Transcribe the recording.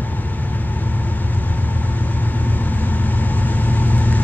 (no speech)